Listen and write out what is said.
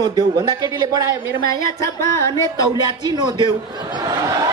देऊ भन्दा केटीले बढायो, मेरो माया छ भने तौल्या चिनो देऊ।